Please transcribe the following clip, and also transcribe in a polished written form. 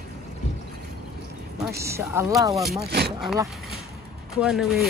Maasha Allah, waa maasha Allah. Kuwaana weeye.